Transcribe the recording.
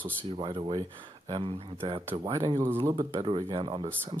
See right away that the wide angle is a little bit better again on the Samsung.